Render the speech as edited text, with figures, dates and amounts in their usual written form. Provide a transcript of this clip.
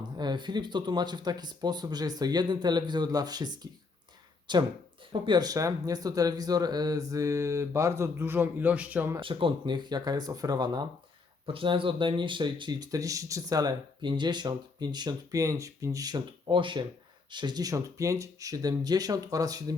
Philips to tłumaczy w taki sposób, że jest to jeden telewizor dla wszystkich. Czemu? Po pierwsze, jest to telewizor z bardzo dużą ilością przekątnych, jaka jest oferowana. Poczynając od najmniejszej, czyli 43 cale, 50, 55, 58, 65, 70 oraz